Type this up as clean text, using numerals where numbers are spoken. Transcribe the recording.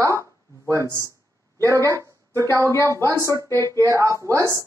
वंश। क्लियर हो गया? तो क्या हो गया? One should take care of one's.